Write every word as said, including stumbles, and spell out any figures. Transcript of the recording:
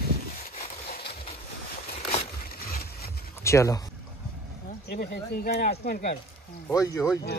चलो। होय होय।